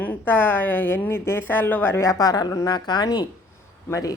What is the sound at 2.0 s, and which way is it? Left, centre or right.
Speech, left.